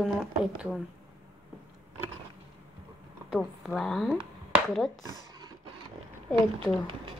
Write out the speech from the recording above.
Ето това. Кръц. Ето.